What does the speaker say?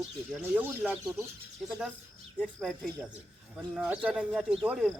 દુખતી હતી અને એવું જ લાગતું હતું કે કદાચ એક્સપાયર થઈ જશે, પણ અચાનક ત્યાંથી દોડીને.